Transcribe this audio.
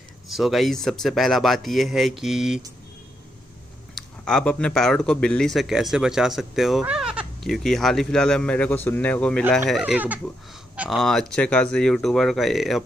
So guys, सबसे पहला बात यह है कि आप अपने पैरोट को बिल्ली से कैसे बचा सकते हो, क्योंकि हाल ही फिलहाल में मेरे को सुनने को मिला है एक अच्छे खासे यूट्यूबर का।